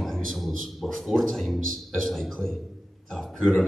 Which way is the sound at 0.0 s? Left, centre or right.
Centre.